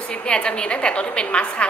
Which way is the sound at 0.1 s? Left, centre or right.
Left.